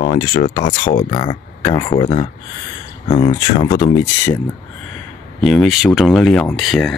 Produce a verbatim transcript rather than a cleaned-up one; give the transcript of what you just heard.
就是打草的、干活的，嗯，全部都没起呢，因为休整了两天。